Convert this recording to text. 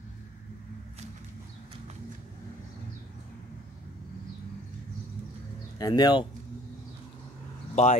And they'll buy.